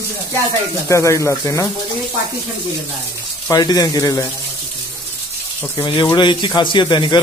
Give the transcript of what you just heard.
त्या साईडला. त्या साईडला ते ना. मध्ये पार्टिशन केलेलं आहे. पार्टिशन केलेलं आहे. ओके, म्हणजे एवढं याची खासियत आहे आणि.